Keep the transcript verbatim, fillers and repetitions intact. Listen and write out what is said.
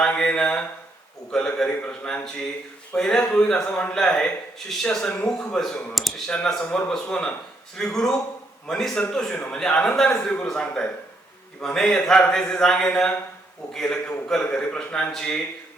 सांगेन उकल करी प्रश्नांची. पहिल्याच ओळीत असं म्हटलं आहे, शिष्य सन्मुख बसवून, शिष्यांना समोर बसवून श्री गुरु मनी संतोषून, म्हणजे आनंदाने श्री गुरु सांगतायत की म्हणे यथार्थेचे सांगेन उकेल उकल करी प्रश्नांची.